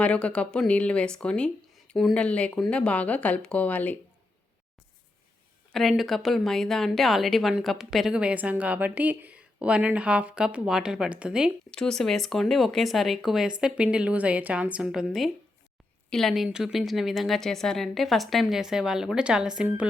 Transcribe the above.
మరొక కప్పు నీళ్లు వేసుకొని ఉండలు లేకుండా బాగా కలుపుకోవాలి. 2 కప్పులు మైదా అంటే ఆల్రెడీ 1 కప్పు పెరుగు వేసాం కాబట్టి 1.5 కప్ వాటర్ పడుతుంది. చూసి వేసుకోండి, ఒకేసారి ఎక్కువ వేస్తే పిండి లూజ్ అయ్యే ఛాన్స్ ఉంటుంది. ఇలా నేను చూపించిన విధంగా చేశారంటే ఫస్ట్ టైం చేసే వాళ్ళు కూడా చాలా సింపుల్.